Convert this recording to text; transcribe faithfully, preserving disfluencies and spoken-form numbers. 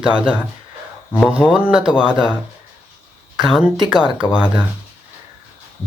ಮಹೋನ್ನತವಾದ, ಕ್ರಾಂತಿಕಾರಕವಾದ.